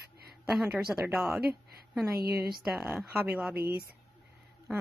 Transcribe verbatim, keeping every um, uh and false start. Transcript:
the hunter's other dog, and I used uh, Hobby Lobby's.